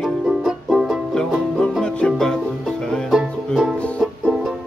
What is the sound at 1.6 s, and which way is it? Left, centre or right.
Music, centre.